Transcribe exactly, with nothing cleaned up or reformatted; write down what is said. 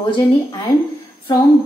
Progeny, and from.